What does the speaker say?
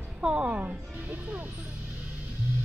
はあ、いつも来る。